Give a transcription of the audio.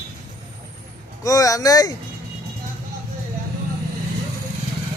কই আর নেই?